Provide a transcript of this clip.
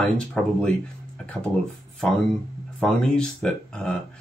Probably a couple of foamies that